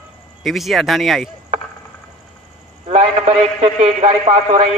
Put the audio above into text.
TBC Ardhani आई। Line number 1 से तेज गाड़ी पास हो रही।